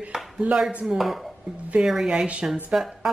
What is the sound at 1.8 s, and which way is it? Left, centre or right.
Speech, centre.